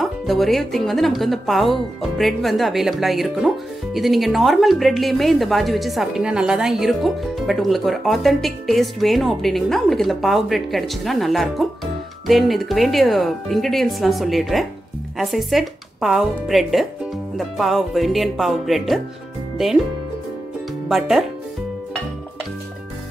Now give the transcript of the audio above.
இந்த ஒரே திங் வந்து நமக்கு வந்து பாவ் பிரெட் வந்து அவைலபிளாக இருக்கணும். இது நீங்கள் நார்மல் பிரெட்லேயுமே இந்த பாஜி வச்சு சாப்பிட்டீங்கன்னா நல்லா தான் இருக்கும். பட் உங்களுக்கு ஒரு ஆத்தென்டிக் டேஸ்ட் வேணும் அப்படின்னீங்கன்னா உங்களுக்கு இந்த பாவ் பிரெட் கிடச்சதுன்னா நல்லாயிருக்கும். தென் இதுக்கு வேண்டிய இன்க்ரீடியன்ஸ்லாம் சொல்லிடுறேன். As I said, pav bread, அந்த pav Indian pav bread, then butter.